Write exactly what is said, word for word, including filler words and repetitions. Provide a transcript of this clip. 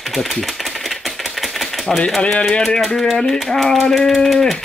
Du papier. Allez, allez, allez, allez, allez, allez, allez.